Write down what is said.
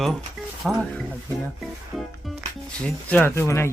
아, 아주 그냥 진짜 아주 그냥.